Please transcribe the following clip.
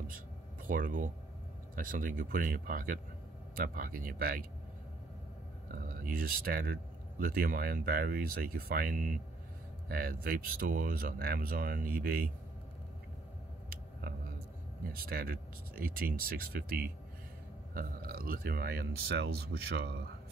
Portable, like something you can put in your pocket, not pocket, in your bag. Uses standard lithium-ion batteries that you can find at vape stores, on Amazon, eBay. Standard 18650 lithium-ion cells, which are